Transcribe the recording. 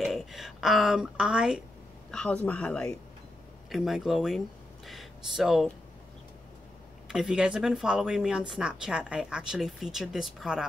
How's my highlight? Am I glowing? So if you guys have been following me on Snapchat, I actually featured this product.